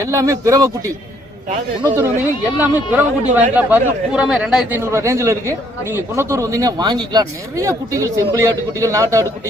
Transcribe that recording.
எல்லாமே பிறவை குட்டி. குன்னத்தூர் வந்தீங்கன்னா எல்லாமே பிறவை குட்டி வாங்கிக்கலாம். பாருங்க, பூராமே 2500 ரூபாய் ரேஞ்சில் இருக்கு. நீங்க குன்னத்தூர் வந்தீங்கன்னா வாங்கிக்கலாம். நிறைய குட்டிகள், செம்பிளியாட்டு குட்டிகள், நாட்டாடு குட்டி.